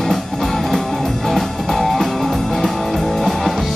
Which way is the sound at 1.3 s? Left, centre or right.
Centre.